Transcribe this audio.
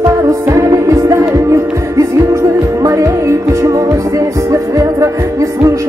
Парусами из дальних, из южных морей. Почему здесь нет ветра, не слышно?